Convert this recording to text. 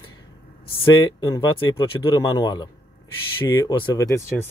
Se învață, e procedură manuală și o să vedeți ce înseamnă.